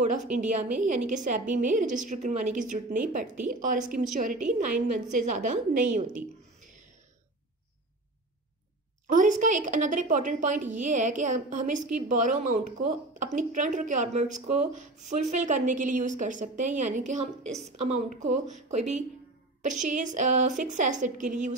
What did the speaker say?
Board of India में यानी कि सेबी में रजिस्टर करवाने की ज़रूरत नहीं पड़ती और इसकी मैच्योरिटी 9 मंथ से ज़्यादा नहीं होती। और इसका एक another important point ये है कि हम इसकी बोरो अमाउंट को अपनी करंट रिक्वायरमेंट्स को फुलफिल करने के लिए यूज़ कर सकते हैं, यानी कि हम इस अमाउंट को कोई भी purchase fix asset के लिए यूज़।